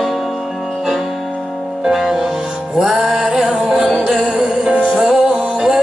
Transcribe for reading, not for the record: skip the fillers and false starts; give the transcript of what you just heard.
What a wonderful world.